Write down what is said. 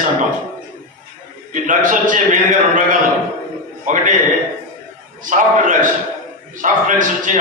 అంటాం. ఈ డ్రగ్స్ వచ్చి మెయిన్గా రెండు రకాలు. ఒకటి soft drugs. Soft drugs వచ్చి.